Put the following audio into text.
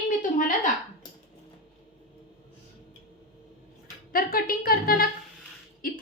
मी तुम्हाला दाखवते. तर कटिंग करताना.